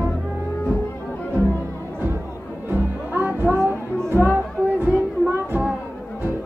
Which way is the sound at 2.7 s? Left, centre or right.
Right.